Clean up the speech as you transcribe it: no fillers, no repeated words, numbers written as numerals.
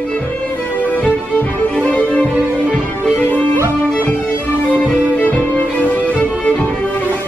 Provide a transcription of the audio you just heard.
(no speech)